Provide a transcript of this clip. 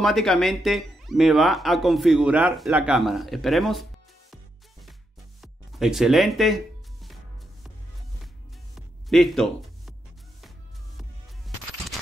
Automáticamente me va a configurar la cámara. Esperemos. Excelente. Listo.